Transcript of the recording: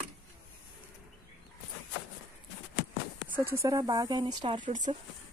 So చూసారా బాగా అయినాయి స్టార్ ఫ్రూట్స్.